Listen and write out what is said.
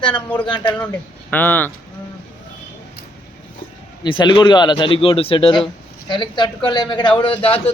3 గంటల నుండి. నీ చలిగోడు కావాలా? చలిగోడు, స్వెటరు. చలికి తట్టుకోలేము ఇక్కడ. ఎవడు దాతు.